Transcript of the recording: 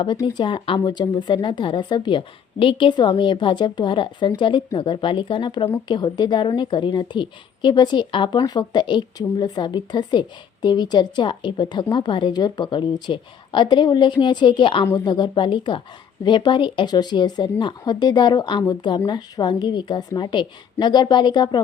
બાબતની જાણ આમોદ જંબુસરના ધારાસભ્ય ડીકે સ્વામીએ ભાજપ દ્વારા સંચાલિત નગરપાલિકાના પ્રમુખ કે હોદ્દેદારોને કરી નથી કે પછી આ પણ ફક્ત એક જુમલો સાબિત થશે તેવી ચર્ચા એ પથકમાં ભારે જોર પકડ્યું છે. અત્રે ઉલ્લેખનીય છે કે આમોદ નગરપાલિકા વેપારી એસોસિએશનના હોદ્દેદારો આમોદ ગામના સર્વાંગી વિકાસ માટે નગરપાલિકા.